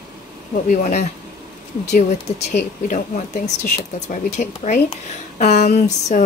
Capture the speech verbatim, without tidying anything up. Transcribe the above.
what we wanna do with the tape. We don't want things to shift, that's why we tape, right? Um, so.